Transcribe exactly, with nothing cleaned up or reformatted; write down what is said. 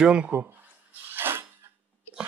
Пленку.